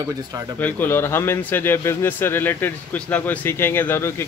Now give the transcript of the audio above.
कुछ स्टार्टअप। बिल्कुल, और हम इनसे जो है बिजनेस से रिलेटेड कुछ ना कुछ सीखेंगे ज़रूर कि।